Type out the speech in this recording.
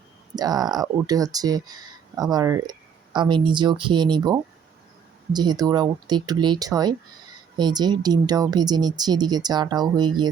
উঠে হচ্ছে আবার আমি নিজেও খেয়ে নিব, যেহেতু ওরা উঠতে একটু লেট হয়। এই যে ডিমটাও ভেজে নিচ্ছি, এদিকে চাটাও হয়ে গিয়েছে।